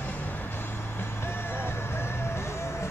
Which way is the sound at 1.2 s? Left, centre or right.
Left.